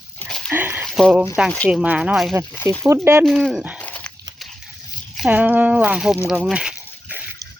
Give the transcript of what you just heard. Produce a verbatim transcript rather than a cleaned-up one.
ผมตั้งชื่อหมาหน่อยเพิ่นชื่อพุดเดิ้ล เออวางห่มกับไง.